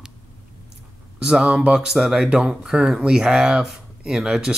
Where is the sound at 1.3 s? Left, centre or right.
Centre.